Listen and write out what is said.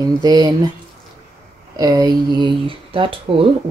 And then that hole.